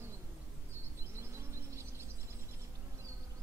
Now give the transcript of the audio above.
(no speech)